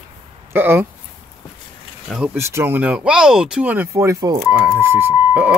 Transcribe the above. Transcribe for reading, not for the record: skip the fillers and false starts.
Uh-oh. I hope it's strong enough. Whoa, 244. All right, let's see something. Uh-oh.